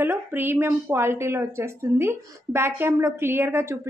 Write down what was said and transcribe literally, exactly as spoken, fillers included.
Premium క్వాలిటీలో వచ్చేస్తుంది. Back క్యామ్లో క్లియర్గా చూపి.